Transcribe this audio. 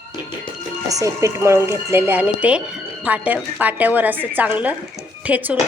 असे पीठ मळून घेतलेले आणि ते पाट्यावर असं चांगलं ठेचून.